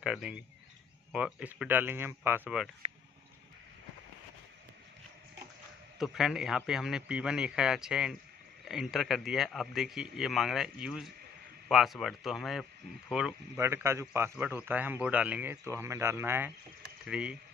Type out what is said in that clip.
कर देंगे और इस पर डालेंगे हम पासवर्ड। तो फ्रेंड यहाँ पे हमने P1 1006 inter कर दिया है। अब देखिए ये मांग रहा है यूज़ पासवर्ड, तो हमें 4 वर्ड का जो पासवर्ड होता है हम वो डालेंगे। तो हमें डालना है 3।